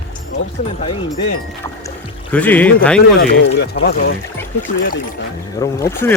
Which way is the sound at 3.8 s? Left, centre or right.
Left.